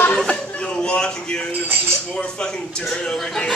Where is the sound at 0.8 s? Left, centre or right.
Centre.